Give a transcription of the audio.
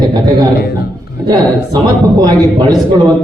ಕತೆಗಾರರನ್ನ ಅಂದ್ರೆ ಸಮರ್ಪಕವಾಗಿ ಬಳಸ್ಕೊಳ್ಳುವಂತ.